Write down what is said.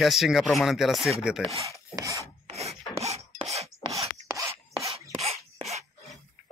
ह्या शिंगाप्रमाणे त्याला सेप देत आहेत.